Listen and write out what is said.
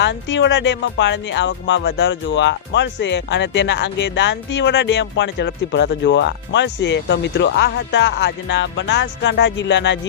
દાંતીવાડા ડેમમાં પાણીની આવકમાં વધારો જોવા મળશે અને તેના અંગે દાંતીવાડા ડેમ પણ ઝડપથી ભરાતો જોવા મળશે. તો મિત્રો, આ હતા આજના બનાસકાંઠા જિલ્લાના.